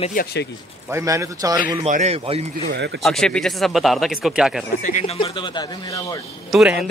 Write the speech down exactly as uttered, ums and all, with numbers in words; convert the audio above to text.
थी अक्षय की। भाई मैंने तो चार गोल मारे भाई, इनकी तो है। अक्षय पीछे से सब बता रहा था किसको क्या करना है। सेकंड नंबर तो बता दे मेरा अवार्ड। तू रहने।